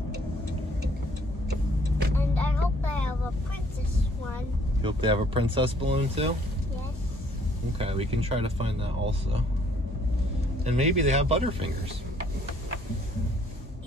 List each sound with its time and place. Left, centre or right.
2.1 s a sound: centre
4.8 s speech: centre
7.8 s speech: centre
10.6 s speech: centre